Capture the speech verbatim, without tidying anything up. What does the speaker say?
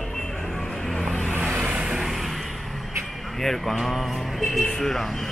見えるかな、うっすら。